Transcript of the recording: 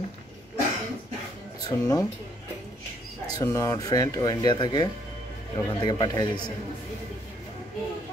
শূন্য শূন্য আমার ফ্রেন্ড, ও ইন্ডিয়া থাকে, ওখান থেকে পাঠিয়ে দিয়েছে।